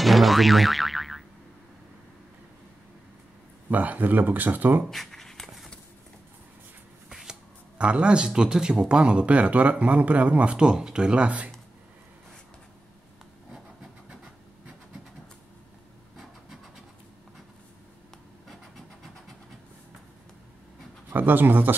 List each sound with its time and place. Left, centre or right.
0.0 s boing: centre
3.7 s speech: right
4.9 s shuffling cards: centre
7.1 s finger snapping: centre
7.7 s speech: right
18.5 s vehicle: centre
21.1 s speech: right